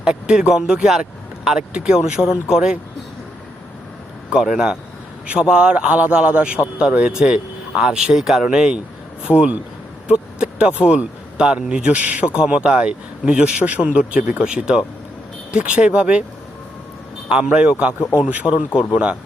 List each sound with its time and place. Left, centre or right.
0.0 s a man's voice: centre
4.3 s a man's voice: centre
10.1 s a sound: centre
10.8 s a man's voice: centre
17.2 s a man's voice: centre
18.7 s speech: left